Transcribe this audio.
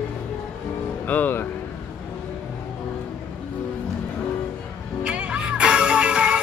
Oh.